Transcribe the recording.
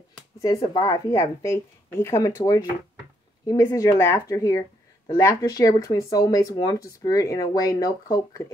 He says it's a vibe. He having faith, and he coming towards you. He misses your laughter here. The laughter shared between soulmates warms the spirit in a way no coke could.